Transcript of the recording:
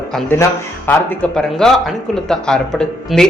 అందున ఆర్థిక పరంగా అనుకూలత ఏర్పడుతుంది.